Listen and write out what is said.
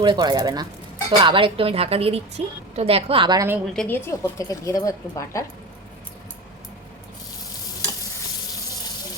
জোরে করা যাবে না। তো আবার একটু আমি ঢাকা দিয়ে দিচ্ছি। তো দেখো আবার আমি উল্টে দিয়েছি, ওপর থেকে দিয়ে দেবো একটু বাটার।